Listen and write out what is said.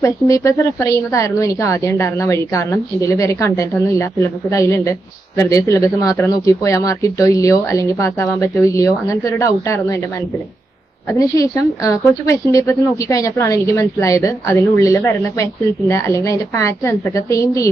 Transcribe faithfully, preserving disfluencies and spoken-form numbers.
Question papers refer ചെയ്യുന്നതായിരുന്നു എനിക്ക് ആദ്യം ഉണ്ടായിരുന്ന വഴി. കാരണം എൻ്റെ വേറെ കണ്ടന്റ് ഒന്നും ഇല്ല, സിലബസ് കയ്യിലുണ്ട്. വെറുതെ സിലബസ് മാത്രം നോക്കി പോയാൽ മാർക്ക് കിട്ടോ ഇല്ലയോ, അല്ലെങ്കിൽ പാസ്സാവാൻ പറ്റുമോ ഇല്ലയോ, അങ്ങനത്തെ ഒരു ഡൗട്ടായിരുന്നു എൻ്റെ മനസ്സിൽ. അതിനുശേഷം കുറച്ച് ക്വസ്റ്റ്യൻ പേപ്പേഴ്സ് നോക്കിക്കഴിഞ്ഞപ്പോഴാണ് എനിക്ക് മനസ്സിലായത് അതിനുള്ളിൽ വരുന്ന ക്വസ്റ്റ്യൻസിന്റെ അല്ലെങ്കിൽ അതിന്റെ പാറ്റേൺസ് ഒക്കെ സെയിം.